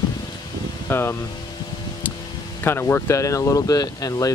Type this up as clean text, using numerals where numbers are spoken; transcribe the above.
Kind of work that in a little bit and lay